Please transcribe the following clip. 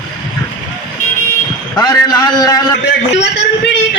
अरे लाल लाल. युवा तरुण पिढी.